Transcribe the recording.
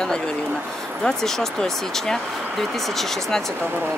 Юріївна, 26 січня 2016 року.